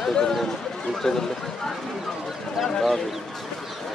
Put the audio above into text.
कर ले, नीचे कर ले।